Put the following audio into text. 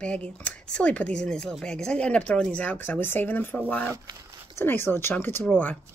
Baggies. Silly put these in these little baggies. I end up throwing these out because I was saving them for a while. It's a nice little chunk. It's raw.